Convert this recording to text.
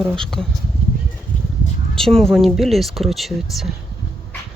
Мурашка. Чому вони білі і скручуються?